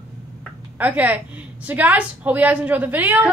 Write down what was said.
Okay, so guys, hope you guys enjoyed the video.